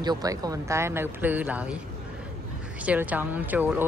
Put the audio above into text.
យប់ហើយក៏ប៉ុន្តែនៅភ្លឺឡើយខ្ជិលចង់ចូល។